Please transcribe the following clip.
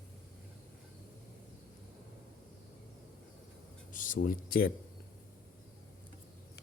07